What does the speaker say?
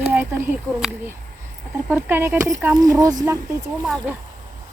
हे आहे तर हे करून घेऊया. आता परत काय नाही काहीतरी काम रोज लागतंयच हो मागं.